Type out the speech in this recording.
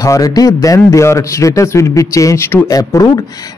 Authority, then their status will be changed to approved.